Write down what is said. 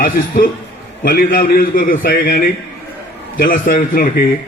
ఆశిస్తూ మళ్ళీ నియోజకవర్గ స్థాయి కానీ జిల్లా స్థాయి వచ్చిన వాళ్ళకి.